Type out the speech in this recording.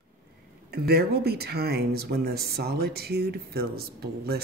There will be times when the solitude feels blissful.